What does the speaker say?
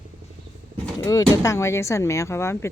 เออ จะตั้งไว้จังซั่นแหม ข้อยว่ามันเป็น